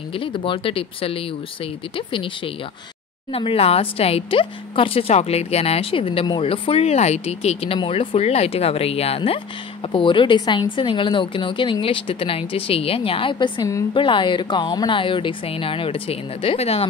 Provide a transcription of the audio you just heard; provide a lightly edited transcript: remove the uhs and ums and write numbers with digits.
ഇതുപോലത്തെ ടിപ്സ് എല്ലാം യൂസ് ചെയ്തിട്ട് ഫിനിഷ് ചെയ്യുക. നമ്മൾ ലാസ്റ്റായിട്ട് കുറച്ച് ചോക്ലേറ്റ് ഗനാഷ് ഇതിന്റെ മുകളിൽ ഫുള്ളായിട്ട്, ഈ കേക്കിന്റെ മുകളിൽ ഫുള്ളായിട്ട് കവർ ചെയ്യാമെന്ന്. അപ്പോൾ ഓരോ ഡിസൈൻസ് നിങ്ങൾ നോക്കി നോക്കി നിങ്ങളെ ഇഷ്ടത്തിനായിട്ട് ചെയ്യുക. ഞാൻ ഇപ്പോൾ സിമ്പിളായ ഒരു കോമൺ ആയ ഒരു ഡിസൈനാണ് ഇവിടെ ചെയ്യുന്നത്. അപ്പോൾ ഇതാ.